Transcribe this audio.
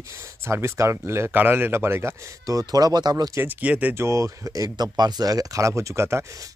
Service करा लेना पड़ेगा। तो थोड़ा बहुत हम लोग चेंज किए थे जो एकदम पार्ट्स ख़राब हो चुका था।